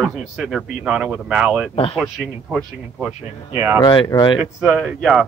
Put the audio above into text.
And you're sitting there beating on it with a mallet and pushing and pushing and pushing. Yeah. Right, right. It's, yeah.